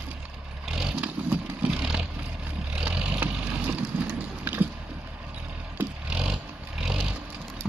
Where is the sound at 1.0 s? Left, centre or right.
Right.